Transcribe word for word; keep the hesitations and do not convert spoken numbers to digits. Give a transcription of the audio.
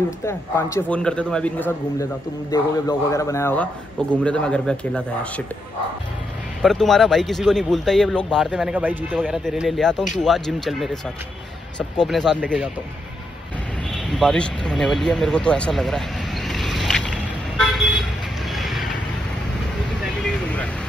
उठता है, पाँच छः फ़ोन करते तो मैं भी इनके साथ घूम लेता। तुम देखोगे ब्लॉग वगैरह बनाया होगा, वो घूम रहे थे, मैं घर पे अकेला था यार, शिट। पर तुम्हारा भाई किसी को नहीं भूलता। ये लोग बाहर थे, मैंने कहा भाई जूते वगैरह तेरे लिए ले आता हूँ, तू आ जिम चल मेरे साथ, सबको अपने साथ लेके जाता हूँ। बारिश होने वाली है मेरे को तो ऐसा लग रहा है।